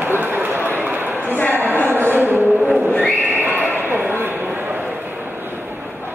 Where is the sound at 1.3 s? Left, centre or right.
Left.